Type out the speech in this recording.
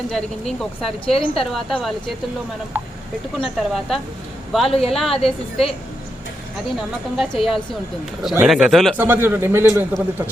జరిగింది. ఇంకొకసారి చేరిన తర్వాత వాళ్ళ చేతుల్లో మనం పెట్టుకున్న తర్వాత వాళ్ళు ఎలా ఆదేశిస్తే అది నమ్మకంగా చేయాల్సి ఉంటుంది. మేడం, గతంలో సంబంధించిన ఎమ్మెల్యేలు ఎంతమంది?